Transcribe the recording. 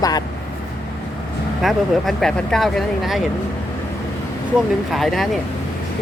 บาท นะเผลอๆ1,800 1,900แค่นั้นเองนะฮะเห็น ช่วงหนึ่งขายนะฮะเนี่ย